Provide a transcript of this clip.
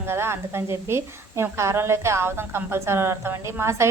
కదా, అందుకని చెప్పి మేము కారంలోకి ఆముదం కంపల్సరీ వాడతామండి. మా సైడ్.